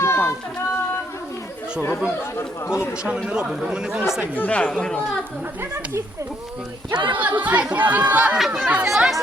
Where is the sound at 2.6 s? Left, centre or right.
Left.